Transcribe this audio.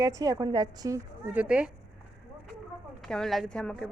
গেছি, এখন যাচ্ছি পুজোতে। কেমন লাগছে আমাকে?